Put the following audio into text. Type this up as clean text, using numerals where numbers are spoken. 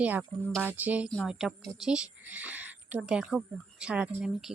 এখন বাজে 9:25। তো দেখো সারাদিন আমি কি।